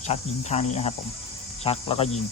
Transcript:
ชักยิงข้างนี้นะครับผมชักแล้วก็ยิง